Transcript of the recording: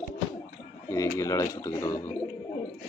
ये देखिए लड़ाई छूट गई दोस्तों।